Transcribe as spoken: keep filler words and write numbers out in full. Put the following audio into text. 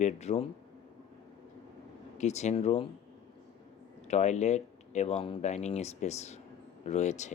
Bedroom, kitchen room, toilet এবং dining space রয়েছে।